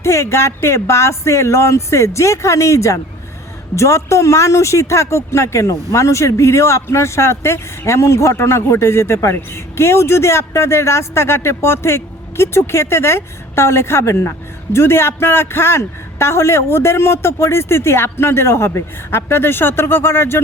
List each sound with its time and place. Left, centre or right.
0.0 s speech: left